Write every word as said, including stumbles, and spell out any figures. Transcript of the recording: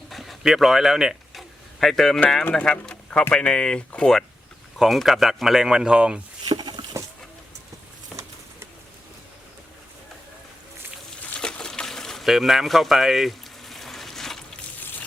เรียบร้อยแล้วเนี่ย ให้เติมน้ำนะครับ เข้าไปในขวดของกับดักแมลงวันทอง เติมน้ำเข้าไป